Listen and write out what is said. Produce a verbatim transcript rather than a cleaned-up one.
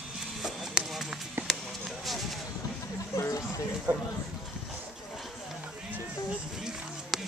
Birthday.